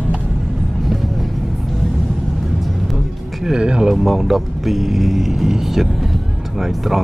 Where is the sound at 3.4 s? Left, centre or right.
Centre.